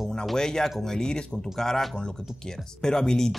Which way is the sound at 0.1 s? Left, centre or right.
Centre.